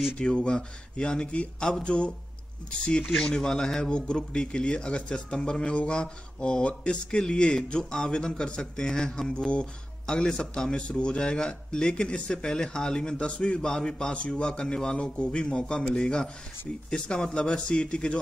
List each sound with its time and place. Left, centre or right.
0.2 s speech: centre